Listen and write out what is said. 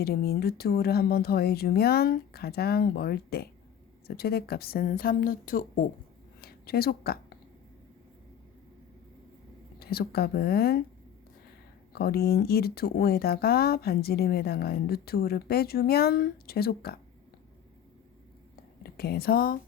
반지름인 루트 5를 한번 더해주면 가장 멀 때, 그래서 최대값은 3루트 5. 최소값은 거리인 2루트 5에다가 반지름에 해당하는 루트 5를 빼주면 최소값. 이렇게 해서.